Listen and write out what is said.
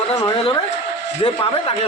সমাধান হয়ে যাবে, যে পাবে তাকে।